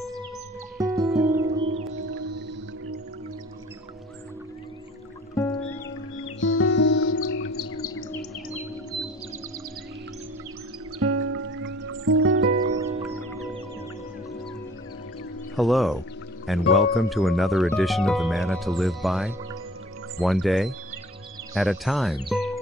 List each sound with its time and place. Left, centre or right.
0.7 s music: centre
2.0 s music: right
5.3 s music: centre
6.2 s music: left
7.3 s bird: left
11.0 s music: right
12.8 s music: centre
15.5 s speech: centre
22.3 s music: centre